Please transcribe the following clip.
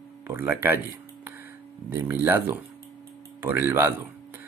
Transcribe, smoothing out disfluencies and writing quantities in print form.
Por la calle. De mi lado, por el vado.